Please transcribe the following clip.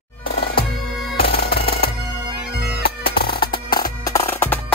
(no speech)